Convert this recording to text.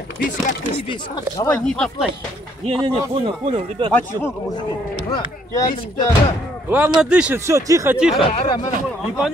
Бесік открой, бесік. Давай не топтай. Не-не-не, понял, понял, ребята. Потихоньку, мужики. Мына бесікті. Главное, дышит, все, тихо, тихо. Ара, мына. Не.